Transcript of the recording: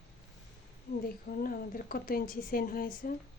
দেখুন আমাদের কত ইঞ্চি চেন হয়েছে।